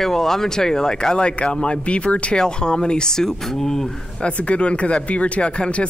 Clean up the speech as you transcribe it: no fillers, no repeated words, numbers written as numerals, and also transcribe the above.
Well, I'm going to tell you, I like my beaver tail hominy soup. Ooh. That's a good one because that beaver tail kind of tastes